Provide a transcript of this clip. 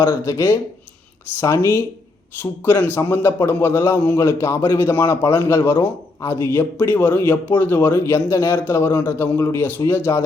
வர்றதுக்கு சனி சுக்கிரன் சம்பந்தப்படும் போதெல்லாம் உங்களுக்கு அபரிவிதமான பலன்கள் வரும். அது எப்படி வரும், எப்பொழுது வரும், எந்த நேரத்தில் வரும்ன்றத உங்களுடைய சுய ஜாதக.